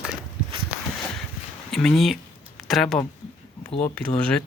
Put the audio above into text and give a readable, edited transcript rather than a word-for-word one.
І мені треба було підложити.